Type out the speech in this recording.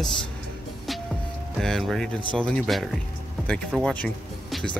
And ready to install the new battery. Thank you for watching. Please like.